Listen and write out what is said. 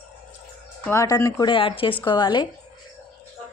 వాటర్ని కూడా యాడ్ చేసుకోవాలి.